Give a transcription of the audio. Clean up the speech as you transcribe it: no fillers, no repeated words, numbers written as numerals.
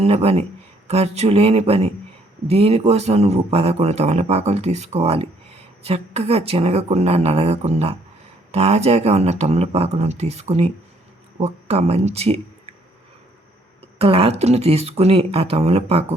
చిన్న పని, ఖర్చు లేని పని. దీనికోసం నువ్వు 11 తమలపాకులు తీసుకోవాలి. చక్కగా చినగకుండా నలగకుండా తాజాగా ఉన్న తమలపాకులను తీసుకుని ఒక్క మంచి క్లాత్ను తీసుకుని ఆ తమలపాకు.